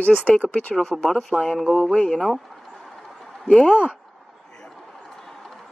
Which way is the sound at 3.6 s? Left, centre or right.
Right.